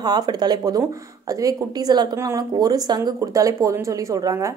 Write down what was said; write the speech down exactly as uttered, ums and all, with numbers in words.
Half எடுத்தாலே போதும். அதுவே குட்டீஸ் எல்லாம் இருக்காங்க, அவங்களுக்கு ஒரு சங்கு கொடுத்தாலே போதும்னு சொல்லி சொல்கிறாங்க.